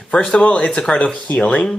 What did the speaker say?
First of all, it's a card of healing.